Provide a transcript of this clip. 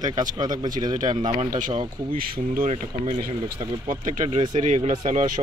কাজ করা থাকবে, চিটা যেটা দামানটা সহ খুবই সুন্দর একটা কম্বিনেশন লুকস থাকবে। প্রত্যেকটা ড্রেসেরই এগুলো সালোয়ার সহ।